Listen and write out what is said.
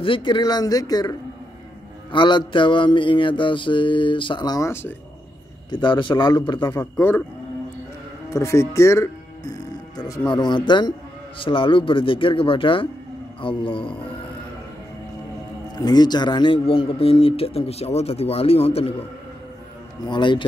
Zikir lan zikir ala dawami ing atase saklawase. Kita harus selalu bertafakur, berpikir, terus marungatan selalu berzikir kepada Allah. Niki carane wong kepengin nyidek teng Gusti Allah dadi wali ngoten niku. Mulai.